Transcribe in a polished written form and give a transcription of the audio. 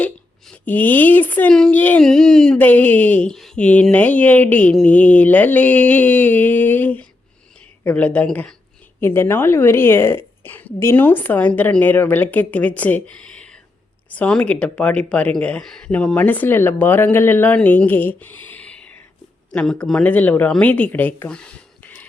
ஈசன் எந்தை இணையடி நீழலே. இவ்வளோதாங்க. இந்த 4 வரியை தினம் சாயந்தரம் நேரம் விளக்கேற்றி வச்சு சுவாமிக்கிட்ட பாடி பாருங்க. நம்ம மனசில் உள்ள பாரங்கள் எல்லாம் நீங்கி நமக்கு மனதில் ஒரு அமைதி கிடைக்கும்.